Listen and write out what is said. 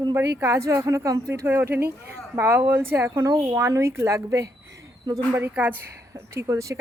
নতুন বাড়ির কাজও এখনও কমপ্লিট হয়ে ওঠেনি। বাবা বলছে এখনও 1 উইক লাগবে নতুন বাড়ির কাজ ঠিক হতে।